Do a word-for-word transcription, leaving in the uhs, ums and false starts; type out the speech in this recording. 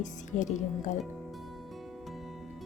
வீசியெறியுங்கள்.